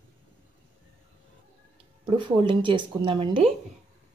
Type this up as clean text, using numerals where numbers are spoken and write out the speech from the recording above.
ఇప్పుడు ఫోల్డింగ్ చేసుకుందామండి.